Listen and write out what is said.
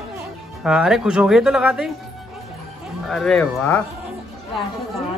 हाँ अरे खुश हो गई तो लगाते ही। अरे वाह।